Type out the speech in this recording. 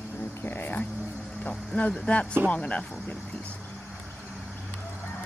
Okay, I don't know that that's long enough. We'll get a piece.